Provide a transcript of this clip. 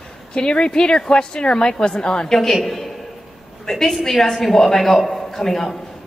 Can you repeat her question? Her mic wasn't on. Okay. But basically, you're asking me what have I got coming up.